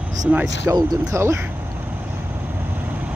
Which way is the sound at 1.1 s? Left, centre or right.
Right.